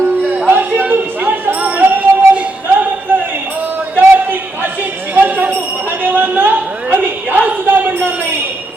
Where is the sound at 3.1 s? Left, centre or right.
Right.